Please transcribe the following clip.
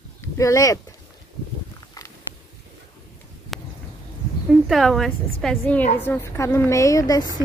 Violeta. Então, esses pezinhos, eles vão ficar no meio desse